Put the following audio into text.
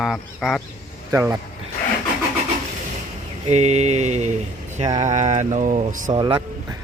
กัสจลัด เอชาโนซอรัส